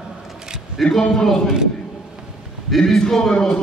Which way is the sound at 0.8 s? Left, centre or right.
Centre.